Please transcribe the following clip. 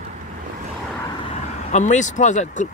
I'm really surprised that